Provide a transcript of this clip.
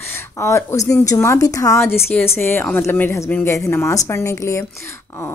और उस दिन जुमा भी था, जिसकी वजह से मतलब मेरे हस्बैंड गए थे नमाज़ पढ़ने के लिए।